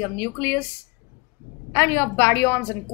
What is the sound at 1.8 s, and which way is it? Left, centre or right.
Speech, left.